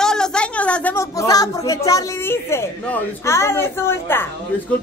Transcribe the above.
Todos los años hacemos posada porque Charlie dice. No, discúlpame. Ah, resulta. Discúlpame.